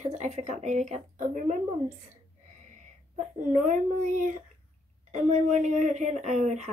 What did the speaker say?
Because I forgot my makeup over my mom's. But normally in my morning routine, I would